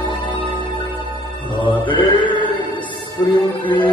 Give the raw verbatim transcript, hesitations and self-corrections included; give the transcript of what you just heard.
А десь.